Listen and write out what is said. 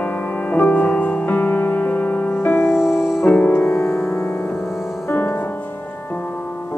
(no speech)